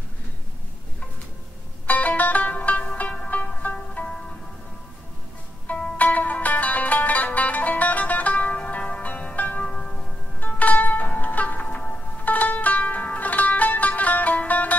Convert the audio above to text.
(no speech)